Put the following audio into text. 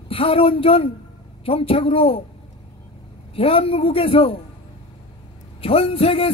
탈원전 정책으로 대한민국에서 전 세계.